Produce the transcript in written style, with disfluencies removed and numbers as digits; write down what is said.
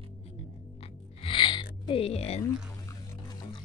Ayan.